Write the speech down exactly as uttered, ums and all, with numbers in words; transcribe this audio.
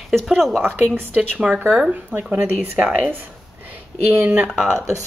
is put a locking stitch marker, like one of these guys, in uh, the